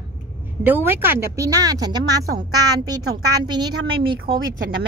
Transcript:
ดูไว้ก่อนเดี๋ยวปีหน้าฉันจะมาสงกรานต์ปีสงกรานต์ปีนี้ถ้าไม่มีโควิดฉันจะไม่